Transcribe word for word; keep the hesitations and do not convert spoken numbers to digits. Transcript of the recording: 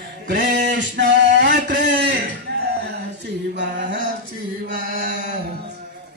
Krishna Krishna Shiva Shiva.